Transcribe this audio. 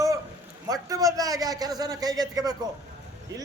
ಮೊಟ್ಟ ಮೊದಲಾಗಿ ಆ ಕೆಲಸನ ಕೈಗೆತ್ಕೋಬೇಕು.